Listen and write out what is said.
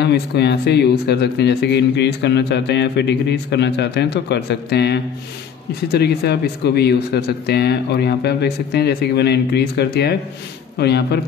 हम इसको यहाँ से यूज़ कर सकते हैं, जैसे कि इंक्रीज़ करना चाहते हैं या फिर डिक्रीज़ करना चाहते हैं तो कर सकते हैं। इसी तरीके से आप इसको भी यूज़ कर सकते हैं। और यहाँ पे आप देख सकते हैं जैसे कि मैंने इंक्रीज़ कर दिया है और यहाँ पर।